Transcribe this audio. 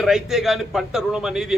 రైతే గాని పంట రుణం అనేది.